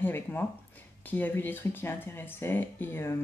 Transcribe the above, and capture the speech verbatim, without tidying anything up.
Avec moi, qui a vu des trucs qui l'intéressaient et euh,